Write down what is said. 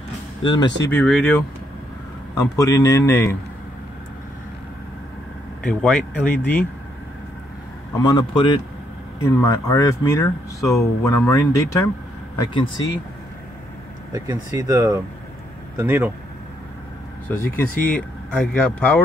This is my CB radio. I'm putting in a white LED. I'm gonna put it in my RF meter, so when I'm running daytime, I can see the needle. So as you can see, I got power.